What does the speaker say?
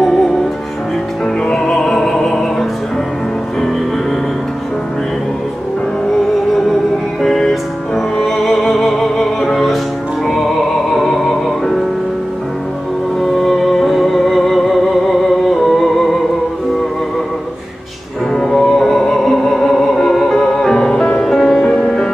Ik nacht en Weg ringsum ist alles Strand.